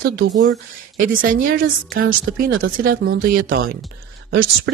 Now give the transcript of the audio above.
Të duhur e disa njerëz kanë shtëpi në të cilat mund të jetojnë. Është.